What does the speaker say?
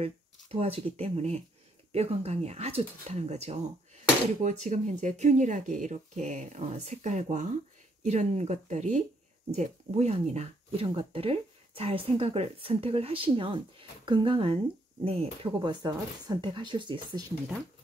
도와주기 때문에 뼈 건강에 아주 좋다는 거죠. 그리고 지금 현재 균일하게 이렇게 색깔과 이런 것들이 이제 모양이나 이런 것들을 잘 선택을 하시면 건강한 표고버섯 선택하실 수 있으십니다.